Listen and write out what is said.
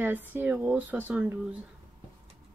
À 6,72 €.